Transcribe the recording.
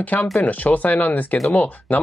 キャンペーンの詳細なんですけども、名